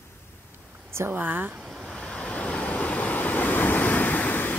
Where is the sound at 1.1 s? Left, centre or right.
Right.